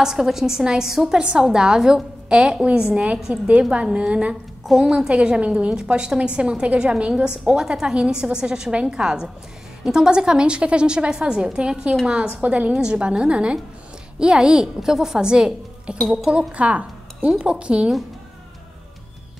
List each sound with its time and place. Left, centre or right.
0.0 s a woman's voice: centre
8.7 s a woman's voice: right
9.0 s a woman's voice: centre
16.0 s speech: centre
16.3 s a woman's voice: right